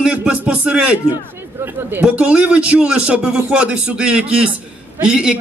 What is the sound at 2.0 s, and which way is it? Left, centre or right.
A man's voice, centre.